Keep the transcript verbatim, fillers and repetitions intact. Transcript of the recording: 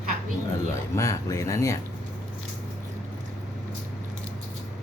ผักวิ่ง อร่อยมากเลยนะเนี่ย